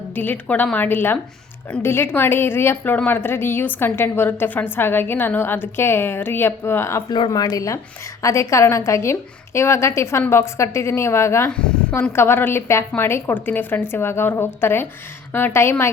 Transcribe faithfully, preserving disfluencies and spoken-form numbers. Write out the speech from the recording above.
Delete ಕೂಡ ಮಾಡಿಲ್ಲ. Delete ಮಾಡಿ ರೀ ಅಪ್ಲೋಡ್ ಮಾಡಿದ್ರೆ ರೀಯೂಸ್ ಕಂಟೆಂಟ್ ಬರುತ್ತೆ ಫ್ರೆಂಡ್ಸ್. ಹಾಗಾಗಿ ನಾನು ಅದಕ್ಕೆ ರೀ ಅಪ್ ಅಪ್ಲೋಡ್ ಮಾಡಿಲ್ಲ. ಅದೇ ಕಾರಣಕ್ಕಾಗಿ ಇವಾಗ ಟಿಫನ್ ಬಾಕ್ಸ್ ಕಟ್ಟಿದ್ದೀನಿ. ಇವಾಗ ಒಂದು ಕವರಲ್ಲಿ ಪ್ಯಾಕ್ ಮಾಡಿ ಕೊಡ್ತೀನಿ ಫ್ರೆಂಡ್ಸ್. ಇವಾಗ ಅವ್ರು ಹೋಗ್ತಾರೆ, ಟೈಮ್.